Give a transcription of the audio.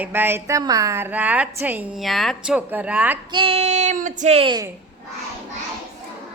By તમારા છૈયા છોકરા કેમ છે?